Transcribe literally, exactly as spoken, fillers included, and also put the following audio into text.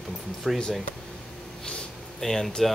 Them from freezing. And uh,